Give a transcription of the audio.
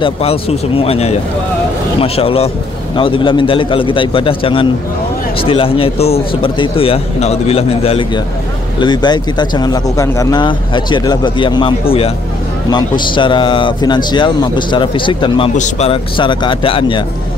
Palsu semuanya ya. Masya Allah. Naudzubillah min dzalik, kalau kita ibadah jangan istilahnya itu seperti itu ya. Naudzubillah min dzalik ya. Lebih baik kita jangan lakukan karena haji adalah bagi yang mampu ya. Mampu secara finansial, mampu secara fisik, dan mampu secara keadaan ya.